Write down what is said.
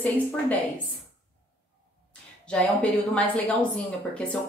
16 por 10. Já é um período mais legalzinho, porque seu